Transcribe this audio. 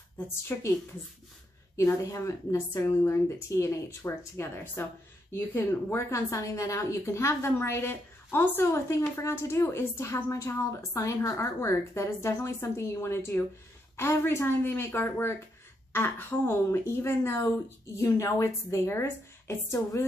That's tricky because, you know, they haven't necessarily learned that T and H work together. So you can work on sounding that out. You can have them write it. Also, a thing I forgot to do is to have my child sign her artwork. That is definitely something you want to do every time they make artwork at home, even though you know it's theirs, it's still really